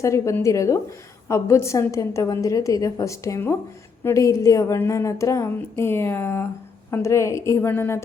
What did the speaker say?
ಸರಿ ಬಂದಿರೋದು ಹಬ್ಬದ ಸಂತೆ ಅಂತ ಬಂದಿರೋದು ಇದೇ ಫಸ್ಟ್ ಟೈಮು. ನೋಡಿ, ಇಲ್ಲಿ ಅವಣ್ಣನ ಹತ್ರ, ಅಂದರೆ ಈ ಅಣ್ಣನ ಹತ್ರ.